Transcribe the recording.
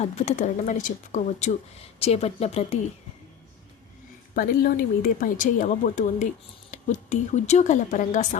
అద్భుత తరుణమని చెప్పుకోవచ్చు. చేపట్టిన ప్రతి పనుల్లోని మీదే పైచేయి అవ్వబోతుంది. వృత్తి ఉద్యోగాల పరంగా.